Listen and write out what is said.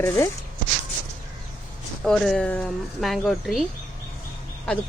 ஒரு mango tree. அது.